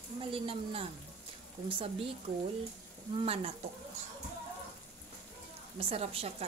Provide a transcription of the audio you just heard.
Malinamnam. Kung sa Bicol, manatok. Masarap siya.